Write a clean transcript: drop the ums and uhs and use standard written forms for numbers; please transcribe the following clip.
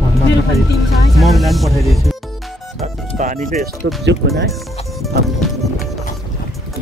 मम्मीलाई पनि पठाइदिएछु। पानी चाहिँ यस्तो जुक होइन है।